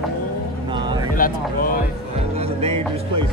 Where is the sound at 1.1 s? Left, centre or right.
Left.